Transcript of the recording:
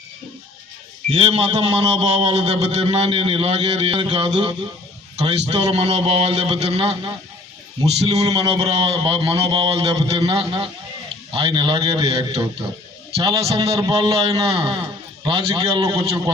ఏ మతం మనోభావాలు దెబ్బతిన్నా నేను ఇలాగే కాదు, క్రైస్తవుల మనోభావాలు దెబ్బతిన్నా, ముస్లింల మనోభావాలు దెబ్బతిన్నా ఆయన ఇలాగే రియాక్ట్ అవుతారు. చాలా సందర్భాల్లో ఆయన రాజకీయాల్లో కొంచెం.